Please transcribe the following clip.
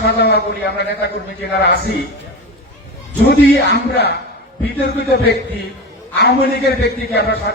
যাওয়া করি, আমরা নেতাকর্মী যারা আছি, যদি আমরা বিতর্কিত ব্যক্তি, আওয়ামী লীগের ব্যক্তিকে আমরা।